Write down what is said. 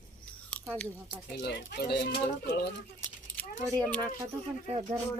કાજુ બાપા. એટલે કઢાઈ એમ તો ઉકળવાનું. થોડી એમ નાખો તો પણ ગરમ.